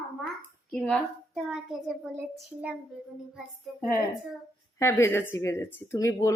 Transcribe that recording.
মা। কি মা? তোমাকে যে বলেছিলাম বেগুনি ভাজতে, হ্যাঁ। ভেজেছো? হ্যাঁ, ভেজেছি ভেজেছি। তুমি বল।